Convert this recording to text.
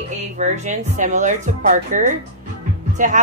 A version similar to Parker to have.